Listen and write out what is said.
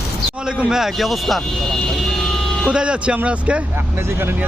আসসালামু আলাইকুম ভাইয়া, কি অবস্থা? কোথায় যাচ্ছি আমরা আজকে? আপনি যেখানে নিয়ে।